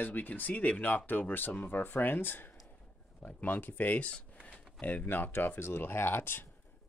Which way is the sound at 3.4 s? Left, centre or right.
Left.